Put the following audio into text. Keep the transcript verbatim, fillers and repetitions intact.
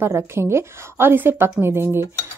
पर रखेंगे और इसे पकने देंगे।